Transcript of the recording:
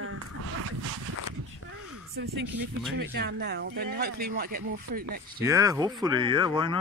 So we're thinking if we trim it down now, then hopefully we might get more fruit next year. Yeah, hopefully, yeah, why not?